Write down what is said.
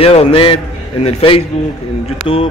Net, en el Facebook, en YouTube.